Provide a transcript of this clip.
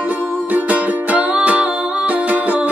Oh.